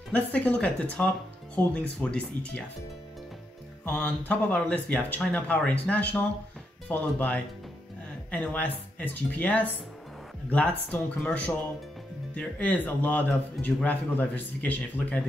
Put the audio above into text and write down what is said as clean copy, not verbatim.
Let's take a look at the top holdings for this ETF. On top of our list, we have China Power International, followed by NOS SGPS, Gladstone Commercial. There is a lot of geographical diversification. If you look at the